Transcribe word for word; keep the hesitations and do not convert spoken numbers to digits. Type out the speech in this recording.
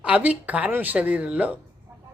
అవి కారణ శరీరంలో.